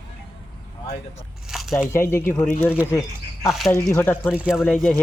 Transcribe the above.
যাই চাই দেখি ফরিদর গেছে। আখতা যদি হঠাৎ করি কিয়া বলে এই যে।